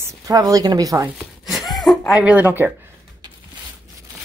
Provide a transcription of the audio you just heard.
Probably going to be fine. I really don't care.